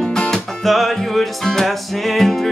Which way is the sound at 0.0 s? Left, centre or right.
Centre.